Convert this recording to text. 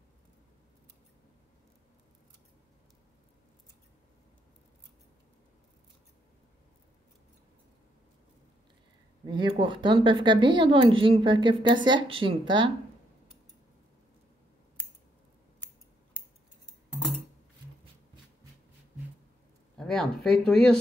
Vem recortando pra ficar bem redondinho, pra ficar certinho, tá? Tá vendo? Feito isso,